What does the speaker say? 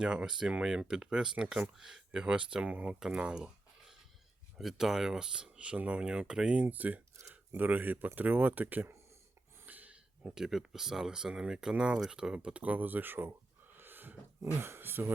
Дня усім моїм підписникам і гостям мого каналу. Вітаю вас, шановні українці, дорогі патріотики, які підписалися на мій канал і хто випадково зайшов. Ну, сьогодні.